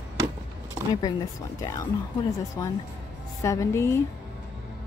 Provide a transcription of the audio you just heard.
Let me bring this one down. What is this one? 70.